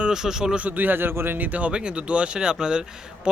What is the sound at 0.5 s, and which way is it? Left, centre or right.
Speech, right.